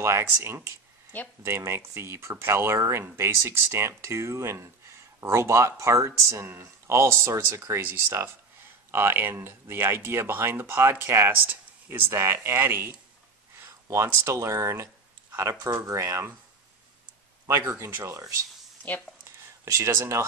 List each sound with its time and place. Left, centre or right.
0.0 s speech: right
17.5 s speech: right
19.2 s a sound: right